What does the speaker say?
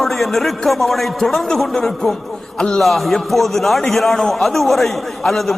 நெருக்கம் அவனை தொடர்ந்து கொண்டிருக்கும். அல்லாஹ் எப்போது நாடுகிறானோ அதுவரை அல்லது.